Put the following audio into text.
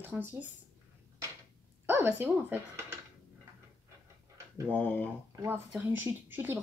36. Oh, bah c'est bon en fait. Wow. Wow, faut faire une chute. Chute libre.